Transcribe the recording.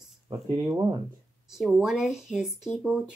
What did he want? He wanted his people.